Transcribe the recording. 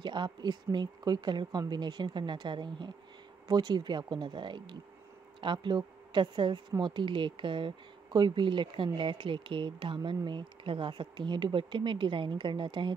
या आप इसमें कोई कलर कॉम्बिनेशन करना चाह रही हैं, वो चीज़ भी आपको नज़र आएगी। आप लोग टसल्स मोती लेकर कोई भी लटकन लेस लेके दामन में लगा सकती हैं। दुपट्टे में डिज़ाइनिंग करना चाहें।